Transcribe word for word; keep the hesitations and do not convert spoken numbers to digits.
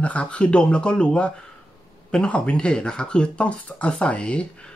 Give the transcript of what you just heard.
นะครับ คือดมแล้วก็รู้ว่า เป็นน้ำหอมวินเทจนะครับ คือต้องอาศัย